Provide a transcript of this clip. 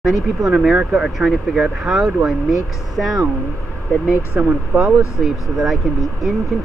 Many people in America are trying to figure out, how do I make sound that makes someone fall asleep so that I can be in control.